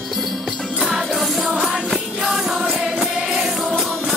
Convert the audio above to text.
Madroños al niño no le demos.